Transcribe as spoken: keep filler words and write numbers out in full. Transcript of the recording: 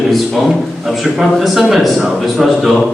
Na przykład S M S a wysłać do